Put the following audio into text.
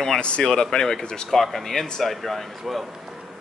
I want to seal it up anyway because there's caulk on the inside drying as well.